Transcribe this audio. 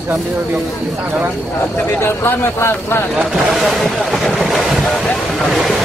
Sambil di jalan. Pelan, pelan, pelan.